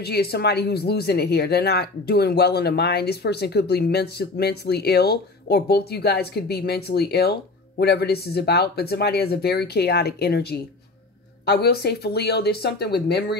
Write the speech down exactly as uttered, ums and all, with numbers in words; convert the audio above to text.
Is somebody who's losing it here. They're not doing well in the mind. This person could be ment- mentally ill, or both you guys could be mentally ill, whatever this is about. But somebody has a very chaotic energy. I will say for Leo, there's something with memory.